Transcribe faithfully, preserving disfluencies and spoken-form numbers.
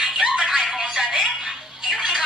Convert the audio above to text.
You have an iPhone seven. You can